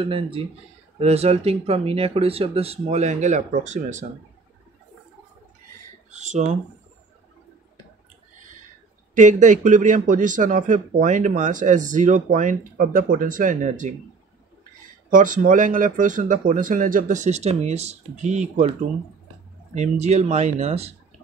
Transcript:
Energy resulting from inaccuracy of the small angle approximation. So take the equilibrium position of a point mass as 0 point of the potential energy. For small angle approximation, the potential energy of the system is V equal to mgl minus